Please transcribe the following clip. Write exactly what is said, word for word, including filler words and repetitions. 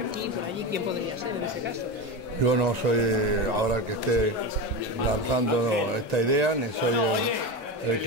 Aquí, por allí, ¿quién podría ser en ese caso? Yo no soy ahora el que esté lanzando esta idea, ni soy el, el que